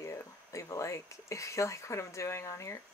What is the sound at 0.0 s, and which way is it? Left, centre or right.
Speech, left.